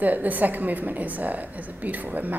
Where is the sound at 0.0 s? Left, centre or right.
Right.